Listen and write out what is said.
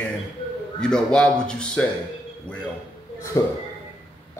And, you know, why would you say, well,